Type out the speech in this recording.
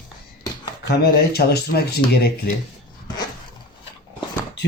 Kamerayı çalıştırmak için gerekli.